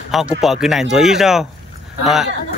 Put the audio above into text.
Ho kuv pom kwv Naim ntxuav ib zaug.